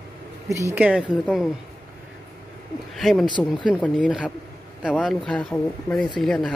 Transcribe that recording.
วิธีแก้คือต้อง ให้มันสูงขึ้นกว่านี้นะครับ แต่ว่าลูกค้าเขาไม่ได้ซีเรียสนะครับ